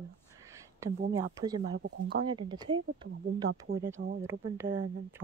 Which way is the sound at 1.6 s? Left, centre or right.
Right.